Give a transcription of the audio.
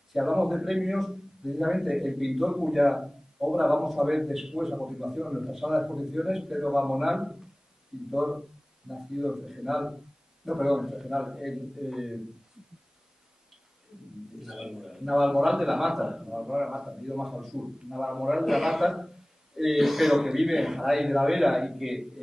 Si hablamos de premios, precisamente el pintor cuya obra vamos a ver después, a continuación, en nuestra sala de exposiciones, Pedro Gamonal, pintor nacido en Fregenal, no, perdón, en Fregenal, en Navalmoral de la Mata, Navalmoral de la Mata, me he ido más al sur, Navalmoral de la Mata, pero que vive en Jaraíz de la Vera y que